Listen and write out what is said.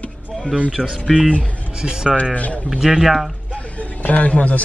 Domča spí, Sisa je bdělá. A já jich mám zase.